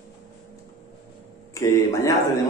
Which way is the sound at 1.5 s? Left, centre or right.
Centre.